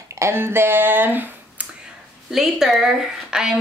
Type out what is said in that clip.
And then later, I'm